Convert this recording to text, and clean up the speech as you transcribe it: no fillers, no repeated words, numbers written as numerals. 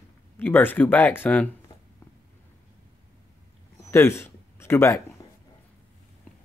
You better scoot back, son. Deuce, scoot back.